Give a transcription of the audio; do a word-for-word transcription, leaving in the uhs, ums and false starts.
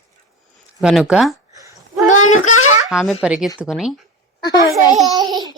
గనుక గనుక ఆమె పరిగెత్తుకుని.